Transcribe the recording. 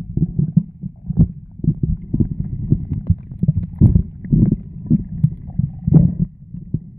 (no speech)